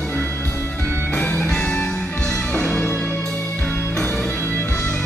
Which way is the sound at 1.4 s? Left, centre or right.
Centre.